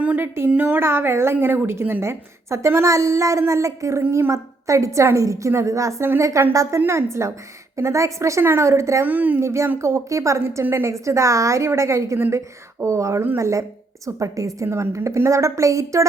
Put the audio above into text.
കൊണ്ട് ടിന്നോട് ആ വെള്ളം ഇങ്ങനെ കുടിക്കുന്നുണ്ട്. സത്യം പറഞ്ഞാൽ എല്ലാവരും നല്ല കിറുങ്ങി മത്തടിച്ചാണ് ഇരിക്കുന്നത്. അസ്ലമിനെ കണ്ടാൽ തന്നെ മനസ്സിലാവും. പിന്നെ അത് എക്സ്പ്രഷനാണ് ഓരോരുത്തരും. നിവ്യ നമുക്ക് ഓക്കെ പറഞ്ഞിട്ടുണ്ട്. നെക്സ്റ്റ് ഇത് ആര്യ ഇവിടെ കഴിക്കുന്നുണ്ട്. ഓ, അവളും നല്ല സൂപ്പർ ടേസ്റ്റ് എന്ന് പറഞ്ഞിട്ടുണ്ട്. പിന്നെ അവിടെ പ്ലേറ്റോടെ.